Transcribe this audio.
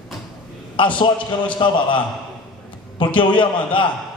A sorte que eu não estava lá, porque eu ia mandar.